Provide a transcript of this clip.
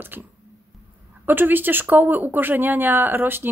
Oczywiście szkoły ukorzeniania roślin